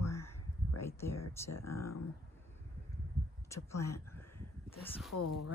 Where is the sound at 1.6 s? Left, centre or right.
Left.